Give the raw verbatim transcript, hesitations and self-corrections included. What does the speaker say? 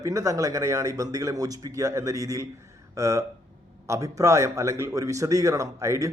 പിന്നെ തങ്ങൾ എങ്ങനെയാണ് ഈ ബന്ദികളെ മോചിപ്പിക്കുക എന്ന രീതിയിൽ അഭിപ്രായം അല്ലെങ്കിൽ ഒരു വിശദീകരണം I D F.